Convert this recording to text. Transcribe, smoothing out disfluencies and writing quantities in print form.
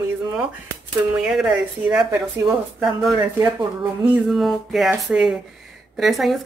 Mismo, estoy muy agradecida, pero sigo estando agradecida por lo mismo que hace 3 años.